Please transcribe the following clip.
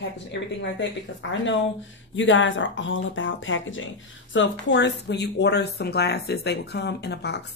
Package and everything like that, because I know you guys are all about packaging. So of course, when you order some glasses, they will come in a box.